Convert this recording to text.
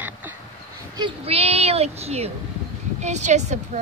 He's really cute. He's just a